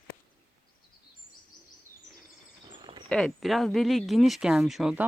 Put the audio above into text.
Evet, biraz beli geniş gelmiş oldu.